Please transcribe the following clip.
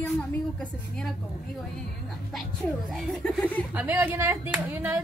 Un amigo que se viniera conmigo ahí en la pechuga. Amigo, yo una vez.